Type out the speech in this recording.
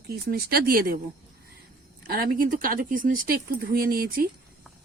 কিশমিশটা দিয়ে দেব। আর আমি কিন্তু কাজু কিশমিশটা একটু ধুয়ে নিয়েছি।